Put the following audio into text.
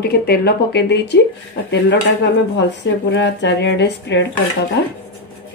ଟିକେ ତେଲ ପକେଇ ଦେଇଛି, ଆଉ ତେଲଟାକୁ ଆମେ ଭଲସେ ପୁରା ଚାରିଆଡ଼େ ସ୍ପ୍ରେଡ୍ କରିଦେବା।